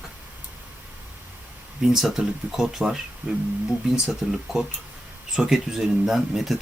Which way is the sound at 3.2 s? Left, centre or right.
Centre.